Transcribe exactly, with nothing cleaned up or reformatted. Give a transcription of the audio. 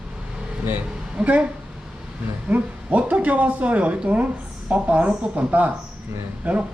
네. 오케이? 네. 응? 어떻게 왔어요? ito paano pupunta? 네. Pero.